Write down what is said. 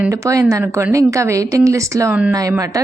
నిండిపోయింది అనుకోండి, ఇంకా వెయిటింగ్ లిస్ట్లో ఉన్నాయన్నమాట.